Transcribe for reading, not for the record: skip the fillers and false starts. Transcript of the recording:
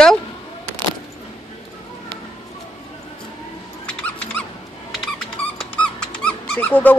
Go. Go, go.